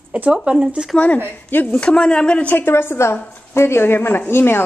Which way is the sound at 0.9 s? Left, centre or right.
Left.